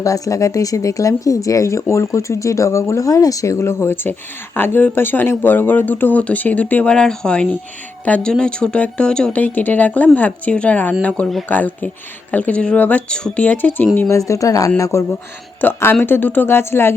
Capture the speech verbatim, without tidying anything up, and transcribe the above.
গাছ লাগাতে এসে দেখলাম কি যে এই যে ওল কচুর যে ডগাগুলো হয় না, সেগুলো হয়েছে। আগে ওই পাশে অনেক বড় বড় দুটো হতো, সেই দুটো এবার আর হয়নি, তার জন্য ছোটো একটা হয়েছে, ওটাই কেটে রাখলাম। ভাবছি ওটা রান্না করব কালকে। কালকে যদি আবার ছুটি আছে, চিংড়ি মাছ দিয়ে ওটা রান্না করব। তো আমি তো দুটো গাছ লাগিয়ে।